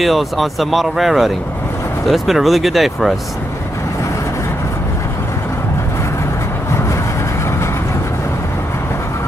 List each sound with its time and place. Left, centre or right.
0.0 s speech: centre